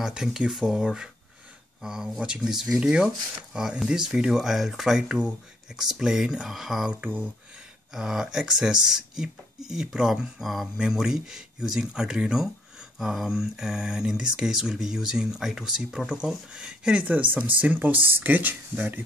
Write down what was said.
Thank you for watching this video. In this video, I'll try to explain how to access EEPROM memory using Arduino, and in this case we'll be using I2C protocol. Here is some simple sketch that you